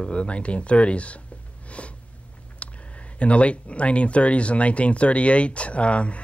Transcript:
Of the 1930s. In the late 1930s and 1938,